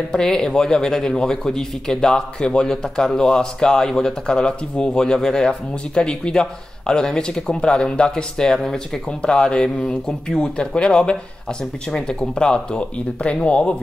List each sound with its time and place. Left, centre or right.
0.1 s speech: centre